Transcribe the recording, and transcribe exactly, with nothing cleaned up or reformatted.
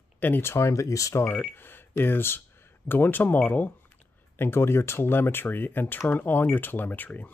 any time that you start, is go into model and go to your telemetry and turn on your telemetry.